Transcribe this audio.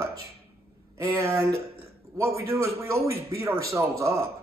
And what we do is we always beat ourselves up.